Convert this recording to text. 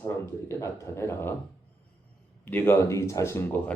사람들에게 나타내라. 네가 네 자신과.